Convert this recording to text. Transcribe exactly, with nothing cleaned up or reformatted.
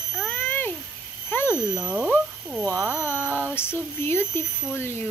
Ay! Hello! Wow! So beautiful you.